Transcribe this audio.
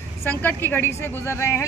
संकट की घड़ी से गुजर रहे हैं।